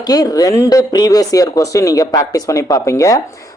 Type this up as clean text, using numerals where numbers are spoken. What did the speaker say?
ரெண்டு previous year question நீங்கள் practice பண்ணி பார்ப்பீங்க.